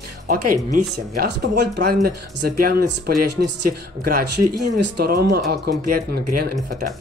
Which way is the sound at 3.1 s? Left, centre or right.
Right.